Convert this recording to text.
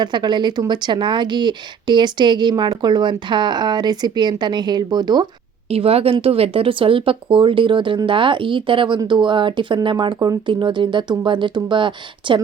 ಪದಾರ್ಥಗಳಲ್ಲಿ ತುಂಬ ಚೆನ್ನಾಗಿ ಟೇಸ್ಟಿಯಾಗಿ ಮಾಡಿಕೊಳ್ಳುವಂತಹ ರೆಸಿಪಿ ಅಂತಲೇ ಹೇಳ್ಬೋದು. ಇವಾಗಂತೂ ವೆದರು ಸ್ವಲ್ಪ ಕೋಲ್ಡ್ ಇರೋದ್ರಿಂದ ಈ ಥರ ಒಂದು ಟಿಫನ್ನ ಮಾಡ್ಕೊಂಡು ತಿನ್ನೋದ್ರಿಂದ ತುಂಬ ಅಂದರೆ ತುಂಬ ಚೆನ್ನಾಗಿ.